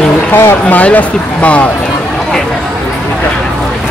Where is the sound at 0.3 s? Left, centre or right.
Left.